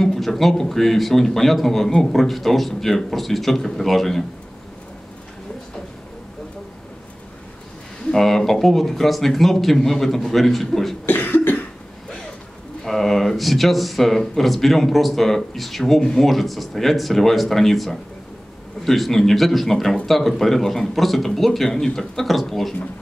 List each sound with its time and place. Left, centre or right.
0.0 s speech: centre
8.1 s speech: centre
11.1 s cough: left
12.8 s speech: centre